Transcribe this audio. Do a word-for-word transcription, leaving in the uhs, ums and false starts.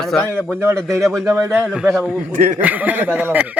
বঞ্জা দেইরা বঞ্জা বাইরে বেসা অনেক বেজাল আছে।